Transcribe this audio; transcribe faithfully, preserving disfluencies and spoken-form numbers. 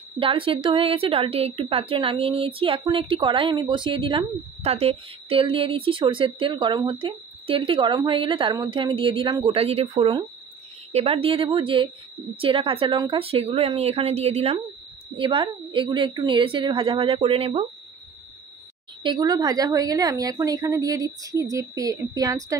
ডাল সেদ্ধ হয়ে গেছে, ডালটি একটু পাত্রে নামিয়ে নিয়েছি। এখন একটি কড়াই আমি বসিয়ে দিলাম, তাতে তেল দিয়ে দিচ্ছি সর্ষের তেল গরম হতে। তেলটি গরম হয়ে গেলে তার মধ্যে আমি দিয়ে দিলাম গোটা জিরে ফোড়ন। এবার দিয়ে দেবো যে চেরা কাঁচা লঙ্কা, সেগুলো আমি এখানে দিয়ে দিলাম। এবার এগুলো একটু নেড়ে চেড়ে ভাজা ভাজা করে নেব। এগুলো ভাজা হয়ে গেলে আমি এখন এখানে দিয়ে দিচ্ছি যে পেঁয়াজটা।